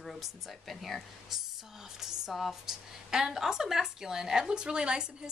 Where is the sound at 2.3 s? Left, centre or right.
Centre.